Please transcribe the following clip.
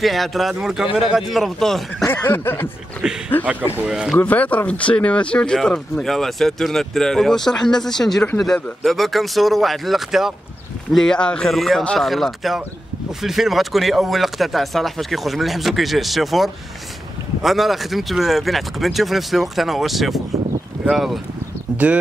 ترى هاد مول الكاميرا غادي نربطوه. هكا خويا. قول فايت ربطتيني ماشي وانت تربطني. يلا ساتورنا الدراري. وقول شرح الناس اش نديرو حنا دابا. دابا كنصوروا واحد اللقطة اللي هي آخر لقطة ان شاء الله. لقطة، وفي الفيلم غتكون هي أول لقطة تاع صلاح فاش كيخرج من الحبس وكيجي الشيفور. أنا راه خدمت بين عتق بنتي وفي نفس الوقت أنا هو الشيفور. يلا.